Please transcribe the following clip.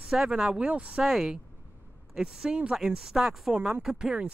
7, I will say, it seems like in stock form, I'm comparing